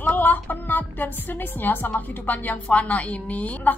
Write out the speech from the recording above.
Lelah, penat, dan sejenisnya sama kehidupan yang fana ini. Entah